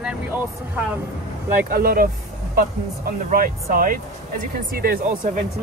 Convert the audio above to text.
And then we also have like a lot of buttons on the right side. As you can see, there's also a ventilation.